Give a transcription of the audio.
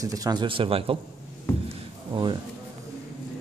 Is the transverse cervical. Or.